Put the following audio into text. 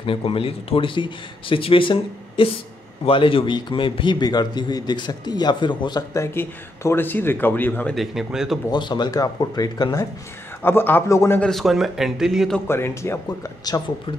को मिली, तो थोड़ी सी सिचुएशन इस वाले जो वीक में भी बिगड़ती हुई दिख सकती है, या फिर हो सकता है कि थोड़ी सी रिकवरी हमें देखने को मिले। तो बहुत संभल कर आपको ट्रेड करना है। अब आप लोगों ने अगर इस कॉइन में एंट्री ली है तो करेंटली आपको एक अच्छा प्रॉफिट।